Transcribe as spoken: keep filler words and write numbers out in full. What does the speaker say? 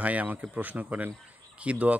ভাই আমাকে প্রশ্ন করেন কি দোয়া।